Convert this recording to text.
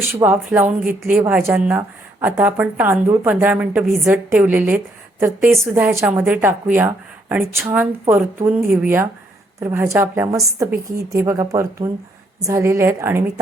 अशी वाफ लावून घेतली आहे भाज्यांना. आता आपण तांदूळ 15 मिनटं भिजत ठेवलेले आहेत, तर ते सुद्धा ह्याच्यामध्ये टाकूया आणि छान परतून घेऊया. तर भाज्या आपल्या मस्तपैकी इथे बघा परतून झालेल्या आहेत आणि मी.